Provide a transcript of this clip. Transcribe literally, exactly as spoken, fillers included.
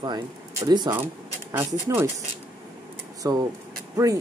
Fine, but this arm has this noise. So pretty.